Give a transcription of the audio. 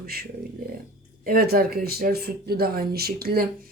Şöyle. Evet arkadaşlar, sütlü de aynı şekilde.